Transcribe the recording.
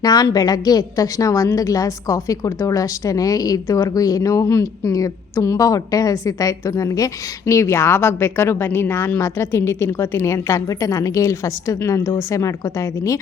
ನಾನು ಬೆಳಗ್ಗೆ ಎದ್ದ ತಕ್ಷಣ ಒಂದು ಗ್ಲಾಸ್ ಕಾಫಿ ಕುಡ್ದವಳು ಅಷ್ಟೇ. ಇದುವರೆಗೂ ಏನೋ ತುಂಬ ಹೊಟ್ಟೆ ಹಸಿತಾಯಿತ್ತು ನನಗೆ. ನೀವು ಯಾವಾಗ ಬೇಕಾದ್ರೂ ಬನ್ನಿ, ನಾನು ಮಾತ್ರ ತಿಂಡಿ ತಿನ್ಕೋತೀನಿ ಅಂತ ಅಂದ್ಬಿಟ್ಟು ನನಗೆ ಇಲ್ಲಿ ಫಸ್ಟ್ ನಾನು ದೋಸೆ ಮಾಡ್ಕೋತಾ ಇದ್ದೀನಿ.